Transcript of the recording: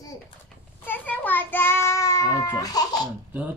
这是我的。然后转，转。